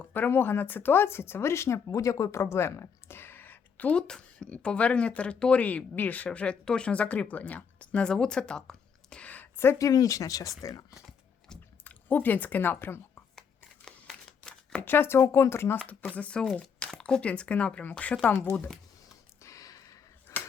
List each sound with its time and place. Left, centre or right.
0.0 s speech: left
9.7 s speech: left
11.9 s speech: left
14.8 s speech: left
16.1 s speech: centre
19.4 s a sound: left